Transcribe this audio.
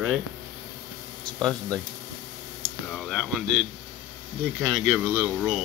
Right? Supposedly. Well, that one did kind of give a little roll.